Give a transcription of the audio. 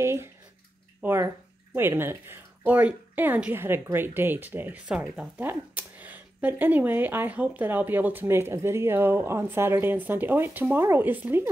Or, wait a minute. And you had a great day today. Sorry about that. But anyway, I hope that I'll be able to make a video on Saturday and Sunday. Oh, wait, tomorrow is Liam.